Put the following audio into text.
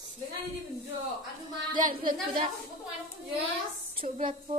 De, an·pilatboda. Cho·bilatbo.